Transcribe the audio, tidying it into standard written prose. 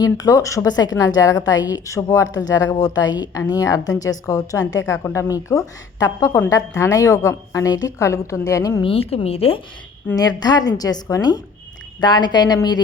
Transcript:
ఇంట్లో శుభశకునాలు జరుగుతాయి, శుభవార్తలు జరగబోతాయి అని అర్థం చేసుకోవచ్చు. అంతేకాకుండా మీకు తప్పకుండా ధనయోగం అనేది కలుగుతుంది అని మీకు మీరే నిర్ధారించేసుకొని దానికైనా మీరు.